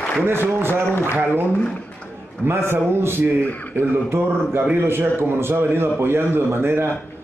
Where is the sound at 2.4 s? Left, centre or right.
Right.